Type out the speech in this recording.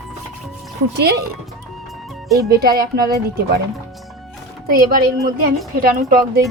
ফুটিয়ে এই বেটারে আপনারা দিতে পারেন। তো এবার এর মধ্যে আমি ফেটানো টক দই।